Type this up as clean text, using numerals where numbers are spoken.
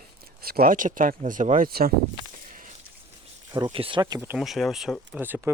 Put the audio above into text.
Складчата називається руки сраки, бо тому що я ось зацепив.